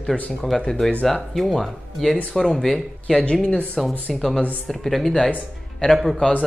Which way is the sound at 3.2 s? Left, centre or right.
Left.